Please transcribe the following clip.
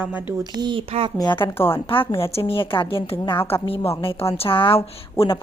เรามาดูที่ภาคเหนือกันก่อน ภาคเหนือจะมีอากาศเย็นถึงหนาวกับมีหมอกในตอนเช้า อุณห